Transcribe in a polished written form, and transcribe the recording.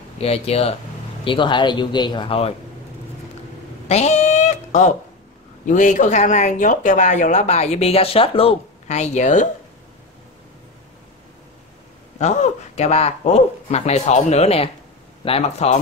Ghê chưa? Chỉ có thể là Yugi mà thôi. Tét. Ô, Yugi có khả năng nhốt Kaiba vào lá bài với Pegasus luôn. Hay dữ. Đó, Kaiba. Ố, mặt này thộn nữa nè. Lại mặt thộn.